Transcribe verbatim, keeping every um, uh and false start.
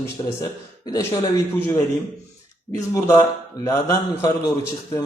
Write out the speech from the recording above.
Eser. Bir de şöyle bir ipucu vereyim. Biz burada la'dan yukarı doğru çıktığımız